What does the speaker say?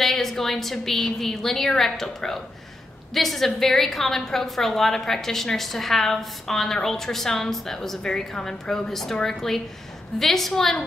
Today is going to be the linear rectal probe. This is a very common probe for a lot of practitioners to have on their ultrasounds. That was a very common probe historically. This one